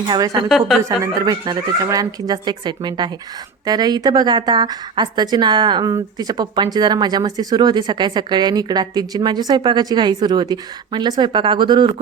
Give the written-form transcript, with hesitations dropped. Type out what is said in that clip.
ह्यावेळेस आम्ही खूप दिवसानंतर भेटणार आहे, त्याच्यामुळे आणखीन जास्त एक्साइटमेंट आहे. तर इथं बघा, आता आस्ताची ना तिच्या पप्पांची जरा मजा मस्ती सुरू होती सकाळी सकाळी आणि इकडं आत्तींची आणि माझी स्वयंपाकाची घाई सुरू होती. म्हटलं स्वयंपाक अगोदर उरकून.